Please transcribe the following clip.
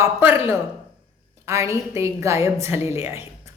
वापरलं आणि ते गायब झालेले आहेत.